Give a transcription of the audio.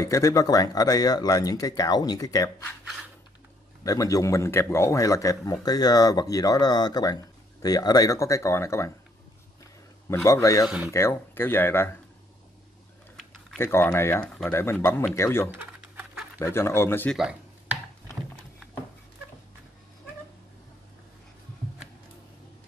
Kế tiếp đó các bạn, ở đây là những cái cảo, những cái kẹp để mình dùng mình kẹp gỗ hay là kẹp một cái vật gì đó đó các bạn. Thì ở đây nó có cái cò này các bạn, mình bóp đây thì mình kéo dài ra. Cái cò này là để mình bấm mình kéo vô để cho nó ôm nó siết lại.